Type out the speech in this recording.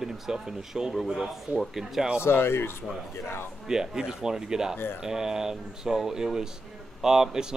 Himself in the shoulder with a fork in Chow. So he just wanted to get out. Yeah, he just wanted to get out. Yeah. And so it was, it's